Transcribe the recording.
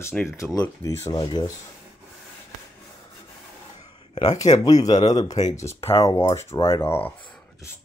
Just needed to look decent, I guess. And I can't believe that other paint just power washed right off. Just